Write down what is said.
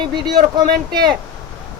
ভিডিওর কমেন্টে।